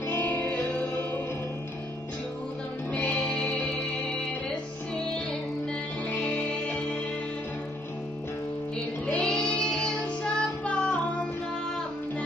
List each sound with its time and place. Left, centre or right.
0.3 s music: left
2.9 s music: left
3.3 s music: centre
6.2 s music: centre
9.0 s child singing: centre